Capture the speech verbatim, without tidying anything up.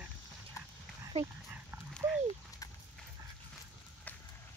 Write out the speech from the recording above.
Free. Free.